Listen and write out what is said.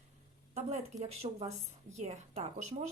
Таблетки, якщо у вас є, також можна.